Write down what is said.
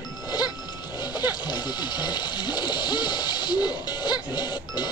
快速地区一次搞定。